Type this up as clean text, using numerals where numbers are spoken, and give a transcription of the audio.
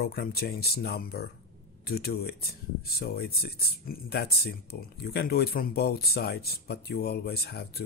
Program change number to do it. So it's that simple. You can do it from both sides, but you always have to.